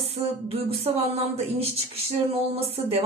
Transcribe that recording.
Duygusal anlamda iniş çıkışların olması, devam.